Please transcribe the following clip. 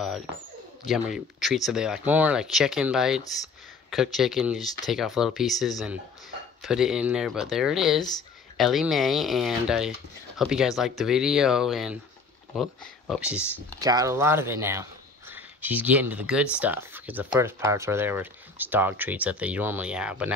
Give them treats that they like more, like chicken bites, cooked chicken. You just take off little pieces and put it in there. But there it is, EllieMae, and I hope you guys liked the video. And well, she's got a lot of it now. She's getting to the good stuff, because the first parts were there were just dog treats that they normally have, but now.